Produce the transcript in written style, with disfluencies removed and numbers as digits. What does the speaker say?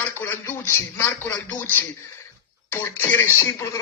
Marco Landucci, portiere simbolo.